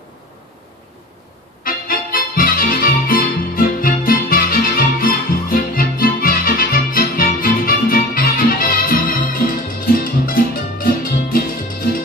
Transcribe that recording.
(no speech)